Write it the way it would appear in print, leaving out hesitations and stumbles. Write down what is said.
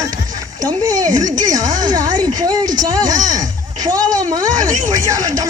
தம்பி. இருக்கியா? லாரி போயிடுச்சா? ஏன்? போவோமா? அடி கொய்யால.